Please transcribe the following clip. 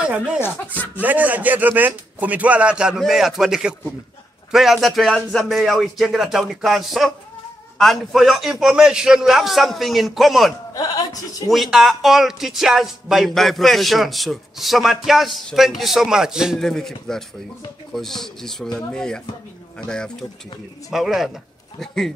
Ladies and gentlemen, ku 50,000 meya atuwaddeko 10. Tweyanza, tweyanza meya w'Kyengera Town Council. And for your information, we have something in common. We are all teachers by profession. Sure. So Matthias, thank you so much. Let me keep that for you, because it is from the mayor and I have talked to him. Maulana.